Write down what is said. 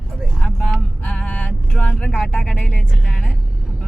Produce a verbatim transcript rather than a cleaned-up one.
അപ്പം ആ, ട്രിവാൻഡ്രം കാട്ടാക്കടയിൽ വെച്ചിട്ടാണ്. അപ്പം.